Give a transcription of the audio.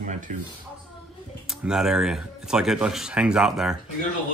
My tooth. In that area. It's like it just hangs out there.